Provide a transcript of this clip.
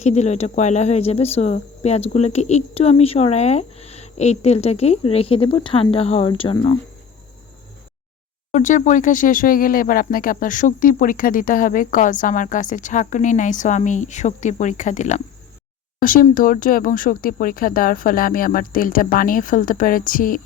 দিলে এটা কয়লা হয়ে যাবে। সো পেঁয়াজগুলোকে একটু আমি সরায় এই তেলটাকে রেখে দেবো ঠান্ডা হওয়ার জন্য। ধৈর্যের পরীক্ষা শেষ হয়ে গেলে এবার আপনাকে আপনার শক্তির পরীক্ষা দিতে হবে। কজ আমার কাছে ছাঁকনি নাই, সো আমি শক্তির পরীক্ষা দিলাম। অসীম ধৈর্য এবং শক্তি পরীক্ষা দেওয়ার ফলে আমি আমার তেলটা বানিয়ে ফেলতে পেরেছি।